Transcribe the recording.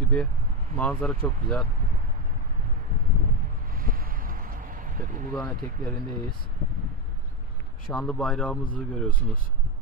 Gibi manzara çok güzel. Evet, Uludağ'ın eteklerindeyiz. Şanlı bayrağımızı görüyorsunuz.